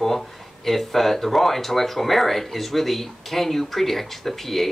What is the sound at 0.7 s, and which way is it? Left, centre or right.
Speech, centre.